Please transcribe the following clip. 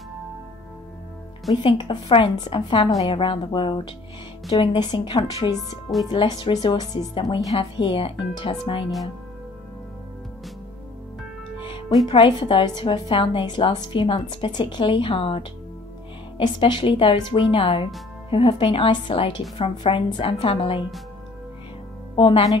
We think of friends and family around the world doing this in countries with less resources than we have here in Tasmania. We pray for those who have found these last few months particularly hard, especially those we know who have been isolated from friends and family, or managed.